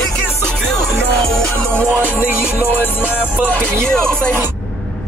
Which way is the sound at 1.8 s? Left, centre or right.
Left.